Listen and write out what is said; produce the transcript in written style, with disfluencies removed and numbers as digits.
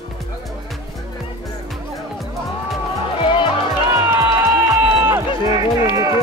Sí, goles.